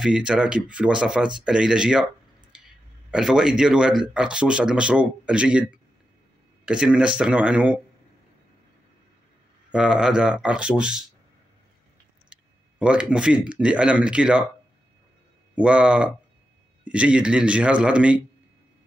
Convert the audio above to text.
في تراكب في الوصفات العلاجية. الفوائد ديالو هذا العرقسوس، هذا المشروب الجيد كثير من الناس استغنوا عنه. هذا عرقسوس هو مفيد لألم الكلى وجيد للجهاز الهضمي.